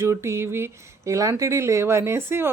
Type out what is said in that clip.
TV ఇలాంటివి లేవు అనేసి.